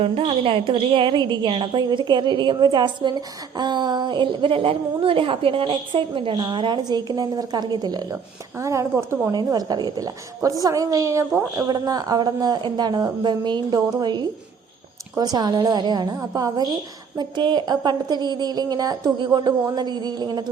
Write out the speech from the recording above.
അതിനകത്ത് ഇവർ കയറിയിരിക്കുകയാണ്. അപ്പോൾ ഇവർ കയറിയിരിക്കുമ്പോൾ ജാസ്മിൻ, ഇവരെല്ലാവരും മൂന്നുപേരും ഹാപ്പിയാണ്. കാരണം എക്സൈറ്റ്മെന്റ് ആണ്. ആരാണ് ജയിക്കുന്നതെന്ന് ഇവർക്ക് അറിയത്തില്ലല്ലോ, ആരാണ് പുറത്ത് പോകണതെന്ന് ഇവർക്കറിയത്തില്ല. കുറച്ച് സമയം കഴിഞ്ഞപ്പോൾ അവിടെ നിന്ന് എന്താണ് മെയിൻ ഡോർ വഴി കുറച്ച് ആളുകൾ വരികയാണ്. അപ്പോൾ അവർ മറ്റേ പണ്ടത്തെ രീതിയിൽ ഇങ്ങനെ തൂക്കിക്കൊണ്ട് പോകുന്ന രീതിയിൽ ഇങ്ങനെ.